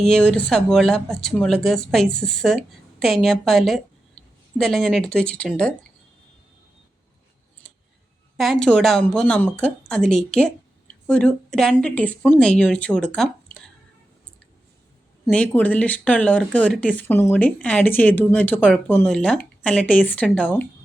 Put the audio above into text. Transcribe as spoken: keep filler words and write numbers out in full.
ഈ ഒരു സബോള, പച്ചമുളക്, സ്പൈസസ്, തേങ്ങാപ്പാൽ ഇതെല്ലാം ഞാൻ എടുത്തു വെച്ചിട്ടുണ്ട്. പാൻ ചൂടാകുമ്പോൾ നമുക്ക് അതിലേക്ക് ഒരു രണ്ട് ടീസ്പൂൺ നെയ്യ് ഒഴിച്ചു കൊടുക്കാം. നെയ്യ് കൂടുതൽ ഇഷ്ടമുള്ളവർക്ക് ഒരു ടീസ്പൂണും കൂടി ആഡ് ചെയ്തു എന്ന് വെച്ചാൽ കുഴപ്പമൊന്നുമില്ല, നല്ല ടേസ്റ്റ് ഉണ്ടാവും.